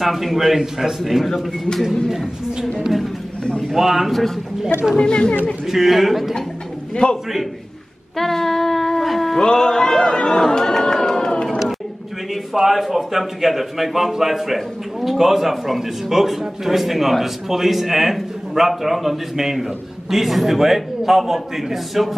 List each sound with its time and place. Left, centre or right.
0.0 s a man's voice: centre
3.7 s a woman's voice: centre
4.9 s speech: left
5.7 s a man's voice: centre
7.0 s speech: left
8.2 s shofar: centre
9.4 s a man's voice: centre
12.5 s a man's voice: centre